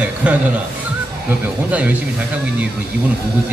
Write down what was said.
그나저나 그 옆에 혼자 열심히 잘 살고 있는 이분은 누구지?